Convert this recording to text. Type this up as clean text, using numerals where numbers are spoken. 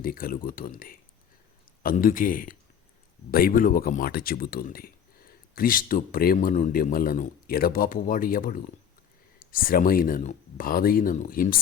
కలుగుతుంది. అందుకే బైబిల్ ఒక మాట చెబుతుంది, క్రీస్తు ప్రేమ నుండి మనలను ఎడబాపువాడు ఎవడు? శ్రమైనను బాధైనను హింస.